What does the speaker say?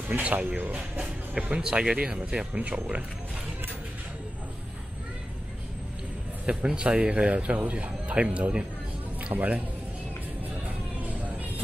本製嘅喎，日本製嗰啲係咪真係日本做嘅咧？日本製嘅佢又真係好似睇唔到添，係咪咧？